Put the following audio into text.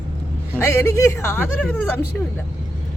എനിക്ക് യാതൊരുവിധ സംശയവുമില്ല.